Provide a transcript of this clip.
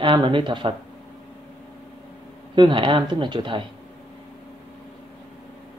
Am là nơi thờ Phật. Hương Hải Am tức là chùa Thầy.